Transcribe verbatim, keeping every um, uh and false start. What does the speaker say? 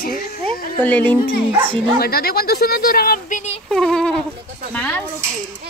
Con le lentiggini. Guardate quanto sono adorabili. Ma